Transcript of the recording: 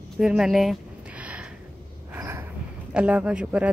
फिर मैंने अल्लाह का शुक्र।